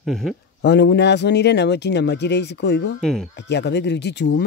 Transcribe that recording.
Bono buna asonire nabo chinyama chire isiko igo, chiakabekerwa chichuma.